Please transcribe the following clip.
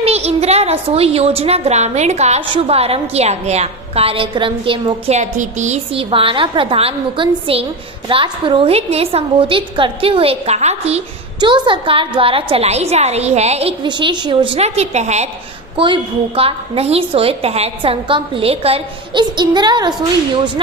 में इंदिरा रसोई योजना ग्रामीण का शुभारंभ किया गया। कार्यक्रम के मुख्य अतिथि सिवाना प्रधान मुकुंद सिंह राजपुरोहित ने संबोधित करते हुए कहा कि जो सरकार द्वारा चलाई जा रही है एक विशेष योजना के तहत कोई भूखा नहीं सोए तहत संकल्प लेकर इस इंदिरा रसोई योजना।